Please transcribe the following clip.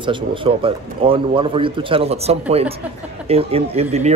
Session will show up on one of our YouTube channels at some point in the near.